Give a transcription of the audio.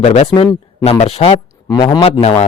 Batsman number 7 Mohammad Nawaz.